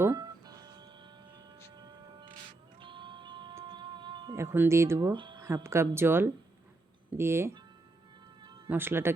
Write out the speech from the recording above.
এখন দিয়ে দেবো হাফ কাপ জল দিয়ে মশলাটা।